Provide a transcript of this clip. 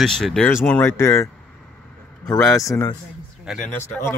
This shit. There's one right there harassing us. And then that's the other.